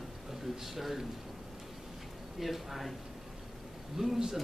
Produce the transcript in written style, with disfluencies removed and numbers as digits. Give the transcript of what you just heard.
A good starting point. If I lose an